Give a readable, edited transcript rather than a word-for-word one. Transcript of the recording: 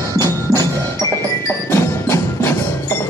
(no speech)